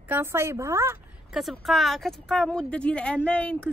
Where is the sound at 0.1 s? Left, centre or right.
Centre.